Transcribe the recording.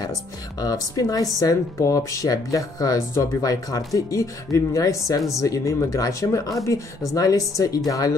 Wspinaj się po szczeblach, zdobywaj karty i wymieniaj się z innymi graczami, aby znaleźć idealną.